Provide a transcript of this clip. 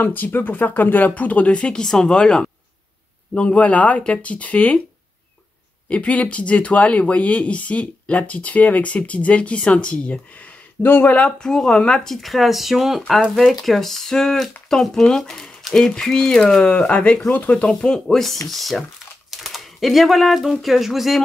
Un petit peu pour faire comme de la poudre de fée qui s'envole. Donc voilà, avec la petite fée. Et puis les petites étoiles, et vous voyez ici la petite fée avec ses petites ailes qui scintillent. Donc voilà pour ma petite création avec ce tampon et puis avec l'autre tampon aussi. Et bien voilà, donc je vous ai